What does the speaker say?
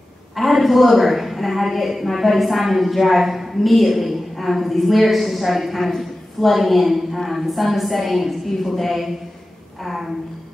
I had to pull over, and I had to get my buddy Simon to drive immediately because these lyrics just started kind of flooding in. The sun was setting, it was a beautiful day.